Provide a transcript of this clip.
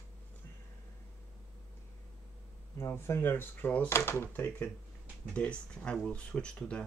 Now fingers crossed it will take a disc. I will switch to the